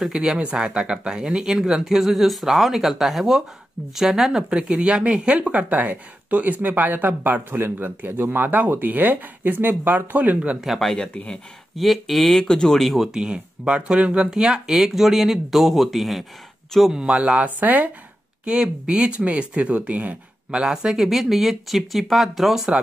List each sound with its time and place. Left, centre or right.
0.0 s speech: centre
4.4 s speech: centre
10.6 s speech: centre
11.0 s speech: left
11.7 s speech: centre
13.1 s speech: centre
14.3 s speech: centre
16.9 s speech: centre; by 17.9 s right
18.4 s speech: right
20.6 s speech: centre